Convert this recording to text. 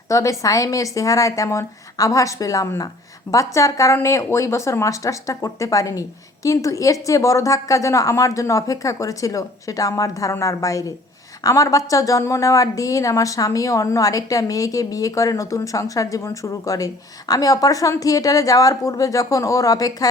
তবে সায়েমের চেহারায় তেমন আভাস পেলাম না। বাচ্চার কারণে ওই বছর মাস্টার্সটা করতে পারিনি, কিন্তু এর চেয়ে বড় ধাক্কা যেন আমার জন্য অপেক্ষা করেছিল সেটা আমার ধারণার বাইরে। আমার বাচ্চা জন্ম নেওয়ার দিন আমার স্বামীও অন্য আরেকটা মেয়েকে বিয়ে করে নতুন সংসার জীবন শুরু করে। আমি অপারেশন থিয়েটারে যাওয়ার পূর্বে যখন ওর অপেক্ষায়।